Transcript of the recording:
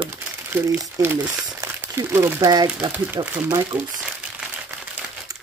Goodies in this cute little bag that I picked up from Michael's.